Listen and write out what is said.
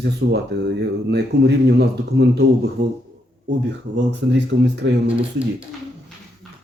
З'ясувати, на якому рівні у нас документообіг в Олександрійському міськрайонному суді.